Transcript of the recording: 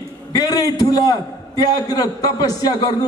धेरै ठुला त्याग र तपस्या गर्नु।